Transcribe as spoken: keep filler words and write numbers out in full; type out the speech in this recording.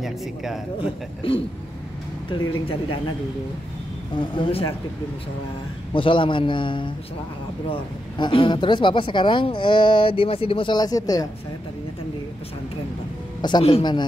Menyaksikan. Keliling cari dana dulu. Uh-uh. Dulu saya aktif di musola. Musola mana? Musola Al Abror. Uh-uh. Terus Bapak sekarang eh, di masih di musola situ ya? Saya tadinya kan di pesantren, Pak. Pesantren mana?